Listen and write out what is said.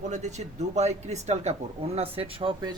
বলে দিচ্ছি, Dubai crystal কাপড়, ওড়না সেট সহ পেয়ে।